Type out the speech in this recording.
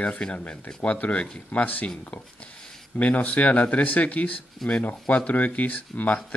Quedar finalmente 4x más 5 menos c a la 3x menos 4x más 3.